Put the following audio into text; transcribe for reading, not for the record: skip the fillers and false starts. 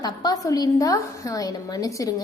தப்பாக சொல்லியிருந்தா என்னை மன்னிச்சிருங்க.